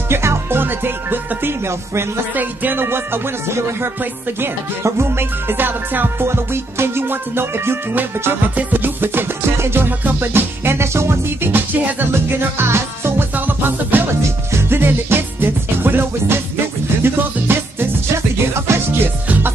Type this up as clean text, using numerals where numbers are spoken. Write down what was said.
You're out on a date with a female friend. Let's say dinner was a winner, so you're in her place again. Her roommate is out of town for the weekend. You want to know if you can win, but you're content, so you pretend to enjoy her company. And that show on TV, she has a look in her eyes, so it's all a possibility. Then in the instance, with no resistance, you close the distance just to get a fresh kiss. A